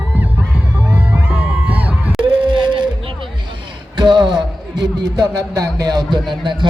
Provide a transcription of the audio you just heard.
ก็ยินดีต้อนรับนางแมวตัวนั้นนะครับ.